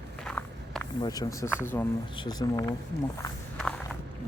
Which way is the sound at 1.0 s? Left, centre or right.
Centre.